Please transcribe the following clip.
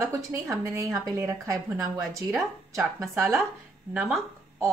कुछ नहीं, हमने यहाँ पे ले रखा है भुना हुआ जीरा, चाट मसाला, नमक।